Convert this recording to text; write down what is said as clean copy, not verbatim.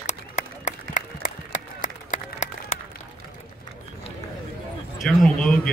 General Logan.